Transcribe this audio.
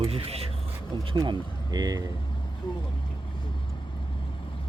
보십시오. 엄청납니다. 예.